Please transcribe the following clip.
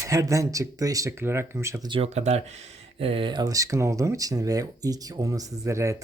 Nereden çıktı? İşte Klorak yumuşatıcı o kadar alışkın olduğum için ve ilk onu sizlere